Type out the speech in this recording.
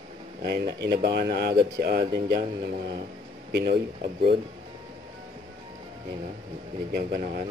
Ay, inabangan na agad si Alden dyan ng mga Pinoy abroad. Ayun, oh, binigyan pa ng ano.